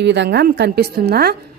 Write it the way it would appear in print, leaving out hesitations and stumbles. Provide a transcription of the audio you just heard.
ఈ విధంగా కనిపిస్తుందా?